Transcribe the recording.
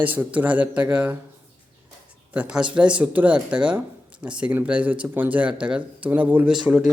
70,000 টাকা, first prize 70,000 টাকা আর second prize হচ্ছে 50,000 টাকা। তোমরা বলবে 16টি।